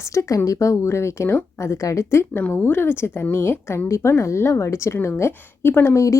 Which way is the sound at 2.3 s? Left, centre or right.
Left.